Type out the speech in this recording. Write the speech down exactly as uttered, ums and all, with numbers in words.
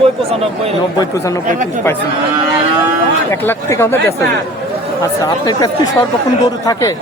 পঁচানব্বই। নব্বই পঁচানব্বই পাইছেন। এক লাখ টাকা হলে বেচা যায়। আচ্ছা, আপনার কাছে কি সর্বক্ষণ গরু থাকে?